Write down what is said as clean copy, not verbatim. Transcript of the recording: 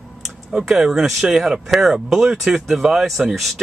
Okay, we're going to show you how to pair a Bluetooth device on your